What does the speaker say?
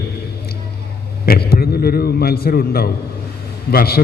എപ്പോഴെങ്കിലും ഒരു മത്സരം ഉണ്ടാവും. വർഷ.